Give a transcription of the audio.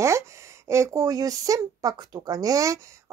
こういう船舶とかね。